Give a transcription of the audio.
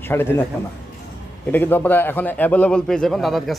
3.5 হাত পানা। এটা কিন্তু আপনারা এখন অ্যাভেলেবল পেয়ে যাবেন দাদার কাছ।